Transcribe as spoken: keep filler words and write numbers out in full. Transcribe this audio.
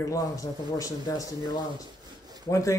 Your lungs, nothing worse than dust in your lungs. One thing.